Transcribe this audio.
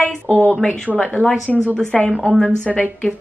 Or make sure like the lighting's all the same on them so they give